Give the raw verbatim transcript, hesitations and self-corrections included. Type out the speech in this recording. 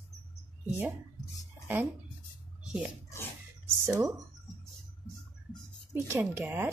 Here and here. So we can get.